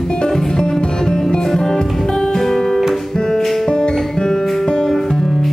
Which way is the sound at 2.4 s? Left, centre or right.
Centre.